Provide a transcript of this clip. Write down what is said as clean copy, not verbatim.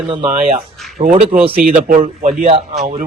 എന്ന നായ road cross ചെയ്തപ്പോൾ വലിയ ഒരു